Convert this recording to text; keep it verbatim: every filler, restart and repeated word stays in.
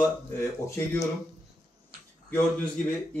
E, okey diyorum. Gördüğünüz gibi.